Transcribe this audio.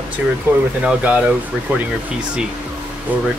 To record with an Elgato recording your PC. We'll